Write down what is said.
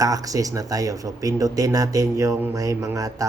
Access na tayo. So pindutin natin yung may mga tao.